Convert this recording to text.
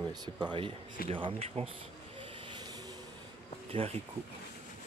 Ouais, c'est pareil, c'est des rames, je pense. Des haricots.